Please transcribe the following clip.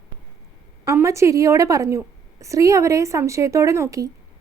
അമ്മ ചിരിയോടെ പറഞ്ഞു. ശ്രീ അവരെ സംശയത്തോടെ നോക്കി.